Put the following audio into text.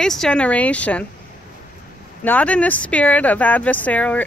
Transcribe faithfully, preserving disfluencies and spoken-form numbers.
Today's generation, not in the spirit of adversarial.